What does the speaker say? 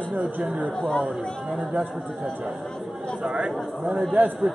No gender equality. Men are desperate to catch up. Sorry? Men are desperate.